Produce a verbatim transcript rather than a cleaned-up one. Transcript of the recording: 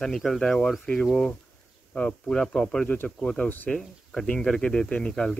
निकलता है और फिर वो पूरा प्रॉपर जो चक्कू होता है उससे कटिंग करके देते हैं निकाल के।